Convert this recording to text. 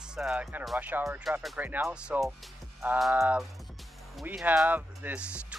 It's kind of rush hour traffic right now, so we have this